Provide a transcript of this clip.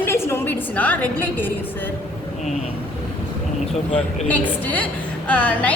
Percentage நொம்பிடுச்சுன்னா red light எரியும் sir. ம் ம் சூப்பர். நெக்ஸ்ட்டு.